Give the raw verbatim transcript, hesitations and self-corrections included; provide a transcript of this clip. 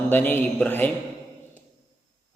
ಒಂದನೇ ಇಬ್ರಾಹಿಂ.